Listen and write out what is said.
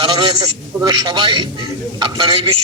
রয়েছে সবাই আপনার এই বিষয়ে।